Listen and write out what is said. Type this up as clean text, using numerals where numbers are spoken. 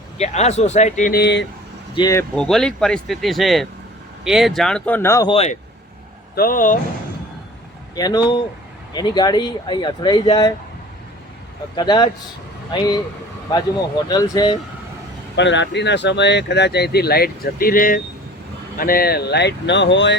કે આ સોસાયટીની જે ભૌગોલિક પરિસ્થિતિ છે એ જાણતો ન હોય તો એની ગાડી અહીં અથડાઈ જાય. કદાચ અહીં બાજુમાં હોટલ છે, પણ રાત્રિના સમયે કદાચ અહીંથી લાઇટ જતી રહે અને લાઇટ ન હોય.